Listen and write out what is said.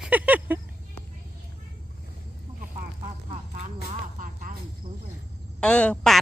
มันก็ปาด ปาดผ่ากลางวะ ปาดกลางสูงไป เออ ปาด